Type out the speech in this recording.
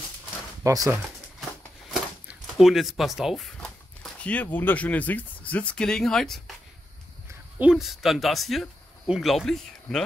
Wasser. Und jetzt passt auf, hier wunderschöne Sitzgelegenheit. Und dann das hier, unglaublich, ne?